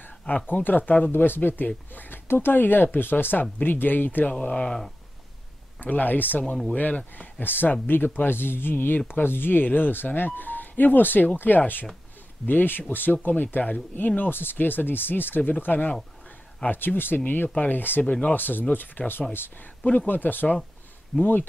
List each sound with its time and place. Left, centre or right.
0.5 s speech: left
4.3 s speech: left
5.8 s speech: left
7.2 s speech: left